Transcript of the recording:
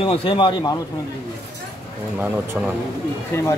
이건 세 마리 15,000원 드립니다. 이건 15,000원. 세 마리.